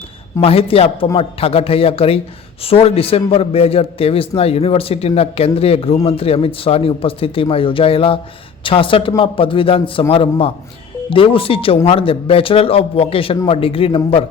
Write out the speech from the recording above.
માહિતી આપવામાં ઠાગાઠૈયા કરી. 16 ડિસેમ્બર 2023ના યુનિવર્સિટીના કેન્દ્રીય ગૃહમંત્રી અમિત શાહની ઉપસ્થિતિમાં યોજાયેલા 66મા પદવીદાન સમારંભમાં Devusinh ચૌહાણને bachelor of વોકેશનમાં degree number.